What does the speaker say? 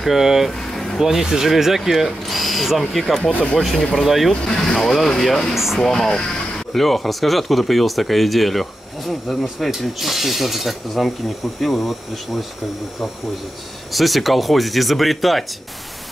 К планете железяки замки капота больше не продают. А вот этот я сломал. Лех, расскажи, откуда появилась такая идея, Лех? Да, на свои 36 тоже как-то замки не купил, и вот пришлось как бы колхозить. В смысле колхозить? Изобретать!